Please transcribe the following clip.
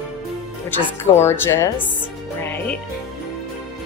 Which is gorgeous, right?